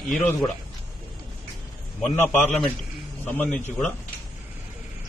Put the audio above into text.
ఈ రోజు కూడా మొన్న పార్లమెంట్ సంబంధించి కూడా.